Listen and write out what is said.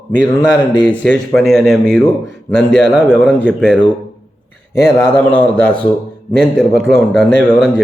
మీరున్నారండి, శేష్ పని అనే మీరు నంద్యాల వివరం చెప్పారు. రాధామనోహర్ దాసు, నేను తిరుపతిలో ఉంటాను, నేను వివరం చెప్పాను.